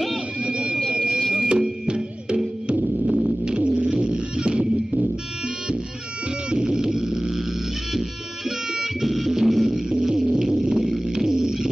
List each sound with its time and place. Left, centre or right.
0.4 s sine wave: right
1.5 s music: right
2.8 s music: centre
3.3 s music: right
6.5 s a sound: centre
8.5 s music: centre
10.3 s a sound: centre